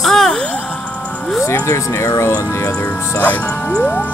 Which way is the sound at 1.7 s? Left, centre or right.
Left.